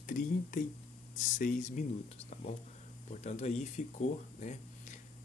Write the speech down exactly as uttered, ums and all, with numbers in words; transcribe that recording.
trinta e seis minutos, tá bom? Portanto, aí ficou, né?